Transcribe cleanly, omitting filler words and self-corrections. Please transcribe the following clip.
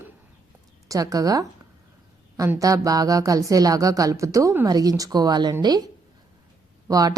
చక్కగా అంతా బాగా కలిసేలాగా కలుపుతూ మరిగించుకోవాలండి. వాటర్.